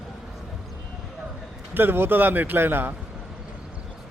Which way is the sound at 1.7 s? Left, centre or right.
Right.